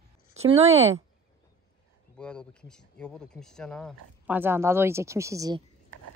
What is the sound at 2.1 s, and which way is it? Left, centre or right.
Speech, centre.